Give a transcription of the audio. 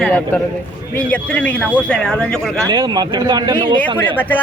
నేను చెప్తున్నా, మీకు నవ్వు వస్తుంది ఆలోచన కొడుకా. లేదు, మా తిడతా అంటే నువ్వు లేకుండా బతకాలి.